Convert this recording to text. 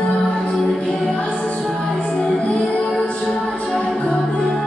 The chaos is rising, leader in charge, I'm coming.